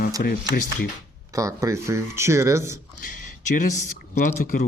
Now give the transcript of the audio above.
Пристроїв. Так, пристроїв. Через. Через плату керування.